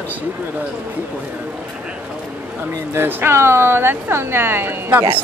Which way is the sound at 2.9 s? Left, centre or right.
Right.